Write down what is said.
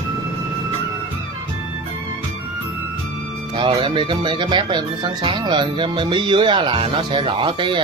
Rồi em đi cái mép em nó sáng sáng lên, cái mí dưới á là nó sẽ rõ cái.